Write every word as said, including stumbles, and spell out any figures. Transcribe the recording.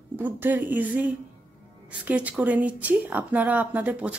বুদ্ধের easy sketch করে নিচ্ছি। আপনারা আপনাদের পছন্দ।